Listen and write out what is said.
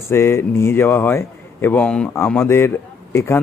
নিয়ে যাওয়া হয় এবং আমাদের এখান।